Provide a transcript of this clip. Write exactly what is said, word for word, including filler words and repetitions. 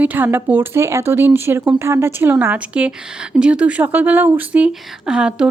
ঠান্ডা পড়ছে, এতদিন সেরকম ঠান্ডা ছিল না। আজকে যেহেতু সকালবেলা উঠছি তো।